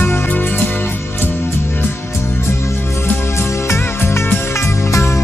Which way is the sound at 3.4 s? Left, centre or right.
Left.